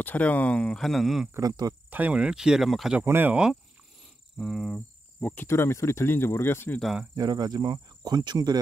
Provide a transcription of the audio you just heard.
촬영하는 그런 또 타임을, 기회를 한번 가져보네요. 뭐 귀뚜라미 소리 들리는지 모르겠습니다. 여러 가지 뭐 곤충들의